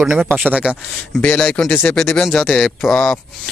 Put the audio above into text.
করে নেবেন, পাশে থাকা বেল আইকনটি চেপে দিবেন যাতে।